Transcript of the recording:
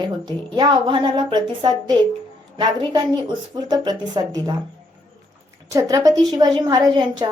होते. या आव्हानाला प्रतिसाद देत नागरिकांनी उत्स्फूर्त प्रतिसाद दिला. छत्रपती शिवाजी महाराज यांच्या.